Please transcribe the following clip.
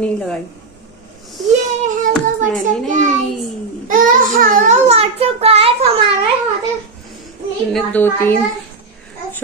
नहीं लगाई। ये hello WhatsApp guys, hello WhatsApp guys, हमारे यहाँ पे 2-3।